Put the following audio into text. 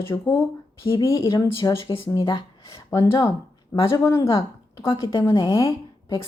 주고 BB 이름 지어주겠습니다. 먼저 마주보는 각 똑같기 때문에.